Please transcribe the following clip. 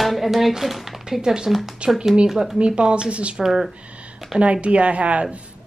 And then I picked up some turkey meatballs. This is for an idea I have.